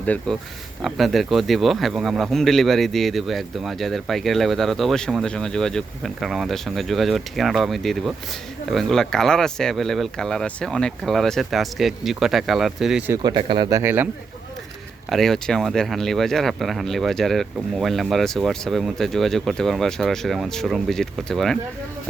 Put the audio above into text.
আপনাদেরকেও দিব এবং আমরা হোম ডেলিভারি দিয়ে দেবো একদম। আর যাদের পাইকারি লাগবে তারা তো অবশ্যই আমাদের সঙ্গে যোগাযোগ করবেন, কারণ আমাদের সঙ্গে যোগাযোগের ঠিকানাটাও আমি দিয়ে দিব। এবং এগুলো কালার আছে, অ্যাভেলেবেল কালার আছে, অনেক কালার আছে। তো আজকে যে কটা কালার তৈরি হয়েছে ওই কটা কালার দেখাইলাম। আর এই হচ্ছে আমাদের হানলি বাজার। আপনারা হানলি বাজারের মোবাইল নাম্বার আছে, হোয়াটসঅ্যাপের মধ্যে যোগাযোগ করতে পারেন বা সরাসরি আমাদের শোরুম ভিজিট করতে পারেন।